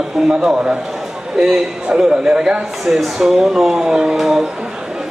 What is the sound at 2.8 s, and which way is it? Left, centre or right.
A man's voice, centre.